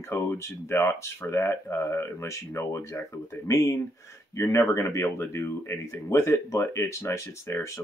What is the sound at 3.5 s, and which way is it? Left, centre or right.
Speech, left.